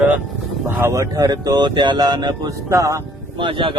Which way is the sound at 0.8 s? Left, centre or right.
Right.